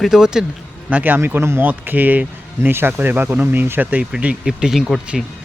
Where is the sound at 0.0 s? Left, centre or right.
Centre.